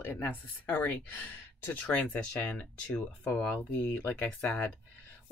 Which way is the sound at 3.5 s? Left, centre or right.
Left.